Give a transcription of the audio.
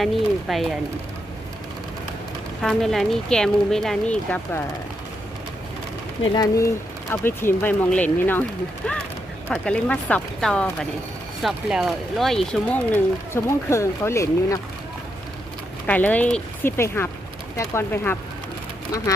นี่ไปอัน พาเมลานี่แกมูเมลานี่กับ เมลานี่เอาไปทีมไปมองเล่นพี่น้อง ข่อยก็เลยมาสอบต่อบัดนี้สอบแล้วรออีกชั่วโมงหนึ่งชั่วโมงครึ่งเขาเล่นอยู่เนาะ ก็เลยสิไปหับ แต่ก่อนไปหับ มาหา